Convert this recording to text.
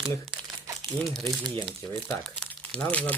Інгредієнтів. І так, нам знадобиться.